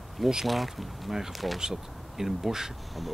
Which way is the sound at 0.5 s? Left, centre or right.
Centre.